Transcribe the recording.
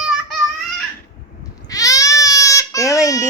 ఏమైంది?